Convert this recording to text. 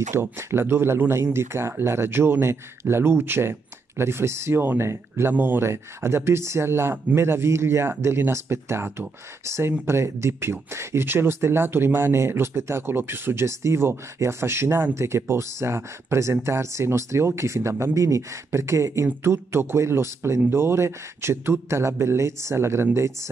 Laddove la luna indica la ragione, la luce, la riflessione, l'amore, ad aprirsi alla meraviglia dell'inaspettato, sempre di più. Il cielo stellato rimane lo spettacolo più suggestivo e affascinante che possa presentarsi ai nostri occhi fin da bambini, perché in tutto quello splendore c'è tutta la bellezza, la grandezza.